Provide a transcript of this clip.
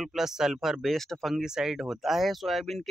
Plus sulphur based fungicide होता है soybean के।